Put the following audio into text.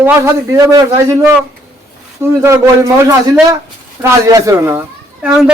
তোমার সাথে বিয়ে বেড়ে চাইছিল, তুমি তো গরিব মানুষ আসলে রাজি আছিল না। এখন।